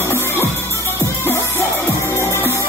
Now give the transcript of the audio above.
(no speech)